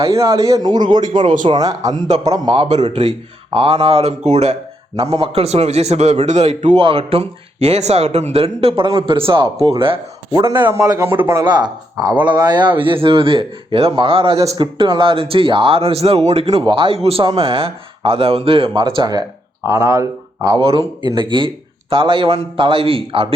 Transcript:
சைனாலேயே 100 கோடிக்கு மேலே வசூலான அந்த படம் மாபெரும் வெற்றி. ஆனாலும் கூட நம்ம மக்கள் சொல்ல விஜய் சேதுபதி விடுதலை 2 ஆகட்டும் ஏஸ் ஆகட்டும், இந்த ரெண்டு படங்களும் பெருசாக போகலை. உடனே நம்மளால் கமெண்ட் பண்ணலாம், அவ்வளோதாயா விஜய் சேதுபதி, ஏதோ மகாராஜா ஸ்கிரிப்ட் நல்லா இருந்துச்சு, யார் நடிச்சிருந்தாலும் ஓடிக்குன்னு வாய் கூசாமல் அதை வந்து மறைச்சாங்க. ஆனால் அவரும் இன்னைக்கு தலைவன் தலைவி அப்படி.